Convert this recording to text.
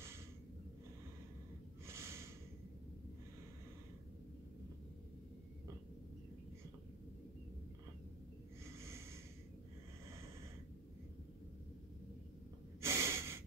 (no speech)